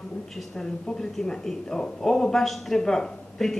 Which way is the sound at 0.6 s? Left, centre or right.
Centre.